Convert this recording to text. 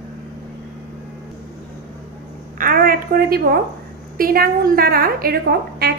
আরও অ্যাড করে দিব 3 আঙুল দ্বারা এরকম এক